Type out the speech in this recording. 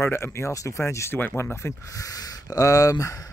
Throw that at me, Arsenal fans, you still ain't won nothing.